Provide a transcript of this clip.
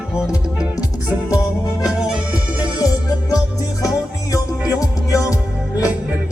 ผ่อน สมอง เป็นลูกกลมๆที่เขานิยมยกย่องเล่นกัน